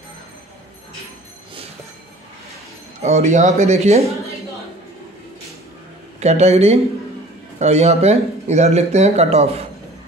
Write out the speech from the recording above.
और यहाँ पे देखिए कैटेगरी, और यहाँ पे इधर लिखते हैं कट ऑफ।